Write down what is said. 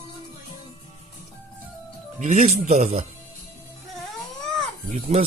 Gideceksin bu tarafa. Hayır. Gitmez.